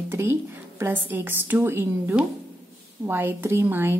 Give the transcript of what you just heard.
3 plus x2 into y3 minus.